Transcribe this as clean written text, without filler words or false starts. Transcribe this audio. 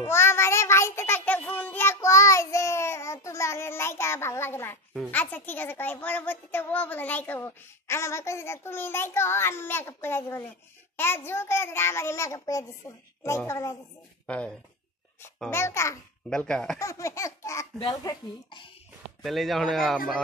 ও আমারে বাড়িতে থাকতে ফোন দিয়া কয় যে তোমার নায়িকা ভালো লাগে না। আচ্ছা ঠিক আছে কয়, পরবর্তীতে ও বলে নায়িকা হবো। আমি আবার কইছি যে তুমি নায়িকা হও, আমি মেকআপ করে দিব না। হ্যাঁ জোর করে দিলে আমারে মেকআপ করে দিছে, নায়িকা বানাই দিছে। হ্যাঁ। বেলকা। বেলকা। বেলকা কি? তাহলে যখন।